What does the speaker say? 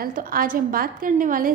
तो आज हम बात करने वाले हैं।